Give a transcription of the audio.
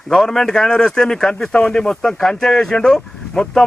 Government hand వేస్తే మీకు కనిపిస్తా ఉంది, మొత్తం కంచె వేసిండు మొత్తం.